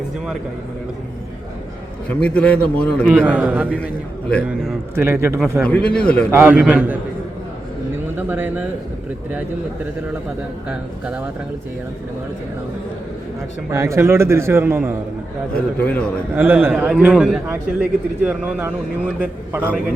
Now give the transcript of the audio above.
ബെഞ്ച്മാർക്കായി മലയാള cinema. Shammi തിലകന്റെ മോനാണ് villain, അല്ലേ? തിലകച്ചേട്ടന്റെ family. Abhimanyu എന്നല്ലേ അവന്റെ? അഭിമന്യു. ഉണ്ണിമുകുന്ദൻ പറയുന്നത് പൃഥ്വിരാജും ഇത്തരത്തിലുള്ള കഥാപാത്രങ്ങൾ ചെയ്യണം, സിനിമകൾ ചെയ്യണം എന്നൊക്കെയാണ്. ആക്ഷൻ. ആക്ഷനിലോട്ട് തിരിച്ചു വരണമെന്നാണ് പറഞ്ഞത്. അത് ടൊവിനോ പറയുന്നത്. അല്ലല്ല. രാജേട്ടൻ ആക്ഷനിലേക്ക് തിരിച്ചു വരണമെന്നാണ് ഉണ്ണിമുകുന്ദൻ പടം ഇറങ്ങി.